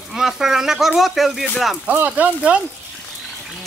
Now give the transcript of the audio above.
মাছটা রান্না করবো, তেল দিয়ে দিলাম। হ্যাঁ দেন দেন।